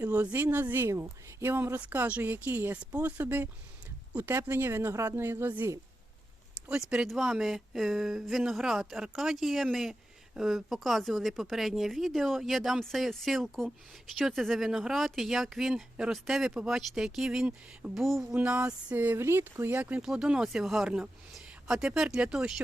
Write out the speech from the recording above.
Лози на зиму. Я вам розкажу, які є способи утеплення виноградної лози. Ось перед вами виноград Аркадія. Ми показували попереднє відео. Я дам ссылку, що це за виноград і як він росте. Ви побачите, який він був у нас влітку, як він плодоносив гарно. А тепер для того, щоб